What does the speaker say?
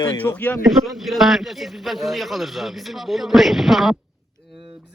Çok yağmıyor şu an. Biraz beklersek biz belki onu yakalarız abi. Bizim Bolu.